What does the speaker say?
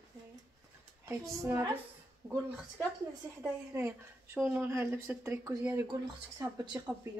حيت الصنادل. قول لاختك تنعسي حدايا هنايا. شو نورها لابسه التريكو ديالي، قول لاختك تهبط شي قبيه.